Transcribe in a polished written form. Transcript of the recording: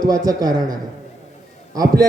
महत्वाचं कारण आहे. आपल्या.